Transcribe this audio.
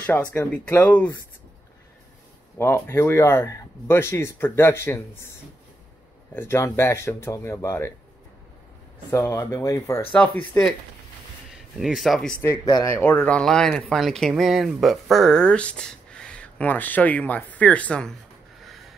Shop's gonna be closed. Well, here we are, Bushy's Productions, as John Basham told me about it. So I've been waiting for a selfie stick, a new selfie stick that I ordered online and finally came in. But first, I want to show you my fearsome